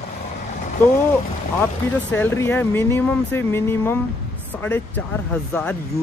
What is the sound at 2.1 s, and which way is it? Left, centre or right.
Speech, centre.